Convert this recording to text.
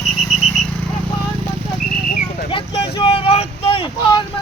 घेतल्याशिवाय राहत नाही.